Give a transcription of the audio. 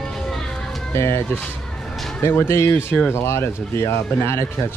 Yeah, what they use here is a lot is the banana ketchup.